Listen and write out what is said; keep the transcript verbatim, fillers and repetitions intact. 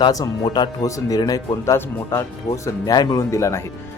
मोठा ठोस निर्णय, कोणताच मोठा ठोस न्याय मिळवून दिला नाही.